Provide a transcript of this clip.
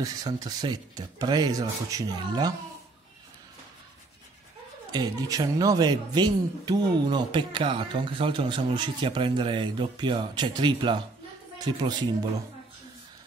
67, presa la coccinella. E 19,21, peccato, anche stavolta non siamo riusciti a prendere doppia, cioè triplo simbolo.